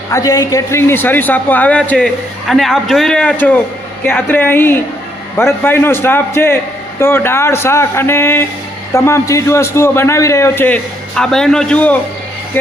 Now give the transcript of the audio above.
આજે અહીં કેટરિંગની સર્વિસ આપવા આવ્યા છે અને આપ જોઈ રહ્યા છો કે અત્રે અહીં ભરતભાઈનો સ્ટાફ છે તો દાળ, શાક અને તમામ ચીજ વસ્તુઓ બનાવી રહ્યો છે. આ બહેનો જુઓ.